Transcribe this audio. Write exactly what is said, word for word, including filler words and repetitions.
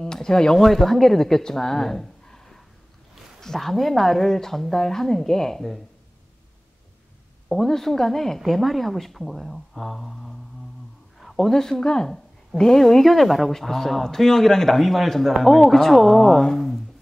제가 영어에도 한계를 느꼈지만 네. 남의 말을 전달하는 게 네. 어느 순간에 내 말이 하고 싶은 거예요. 아. 어느 순간 내 의견을 말하고 싶었어요. 아, 통역이라는 게 남의 말을 전달하는 어, 거니까. 그쵸. 아.